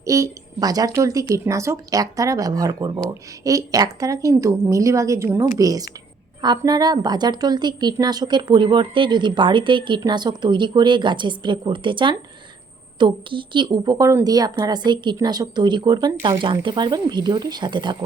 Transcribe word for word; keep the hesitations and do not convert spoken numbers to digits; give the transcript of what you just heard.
এই বাজার চলতি কীটনাশক একতারা ব্যবহার করব। এই একতারা কিন্তু মিলিবাগের জন্য বেস্ট। আপনারা বাজার চলতি কীটনাশকের পরিবর্তে যদি বাড়িতে কীটনাশক তৈরি করে গাছে স্প্রে করতে চান, তো কি কি উপকরণ দিয়ে আপনারা সেই কীটনাশক তৈরি করবেন তাও জানতে পারবেন, ভিডিওটির সাথে থাকুন।